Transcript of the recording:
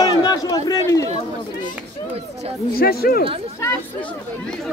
Нашего времени. Шашу.